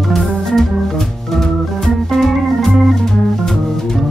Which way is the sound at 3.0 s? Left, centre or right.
Centre.